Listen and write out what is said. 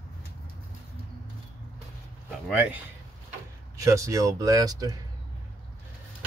All right, trusty old blaster.